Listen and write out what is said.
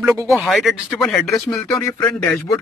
लोगों को height adjustable headrest मिलते हैं और ये फ्रंट डैशबोर्ड।